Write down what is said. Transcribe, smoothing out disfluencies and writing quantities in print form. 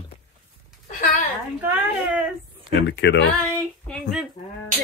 Hi. I'm Gladys. And the kiddo. Hi.